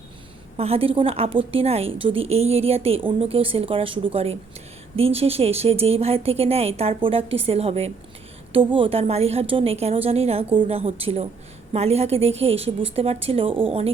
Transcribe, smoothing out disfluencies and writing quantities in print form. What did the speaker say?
মাহাদির কোনো আপত্তি নাই যদি এই এরিয়াতে অন্য কেউ সেল করা শুরু করে। দিন শেষে সে যেই ভাইয়ের থেকে নেয় তার প্রোডাক্টই সেল হবে। তবুও তার মালিহার জন্যে কেন জানি না করুণা হচ্ছিল। মালিহাকে দেখেই সে বুঝতে পারছিল ও অনেক।